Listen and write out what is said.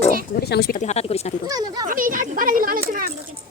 ধরিস না মুশফিকা, তুই হাতাহাতি করিস না কিন্তু।